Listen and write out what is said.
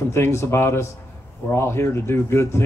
Things about us. We're all here to do good things.